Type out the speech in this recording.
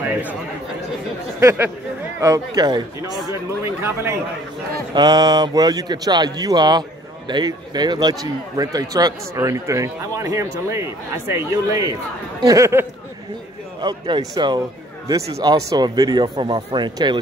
Okay. You know a good moving company? Well, you could try U-Haul. They let you rent their trucks or anything. I want him to leave. I say you leave. Okay, so this is also a video from my friend Kayla.